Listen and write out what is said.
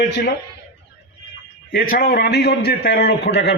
হয়েছিল। এছাড়াও রানীগঞ্জে 13 লক্ষ টাকার।